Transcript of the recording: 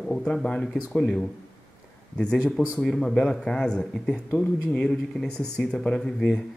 ou trabalho que escolheu. Deseja possuir uma bela casa e ter todo o dinheiro de que necessita para viver.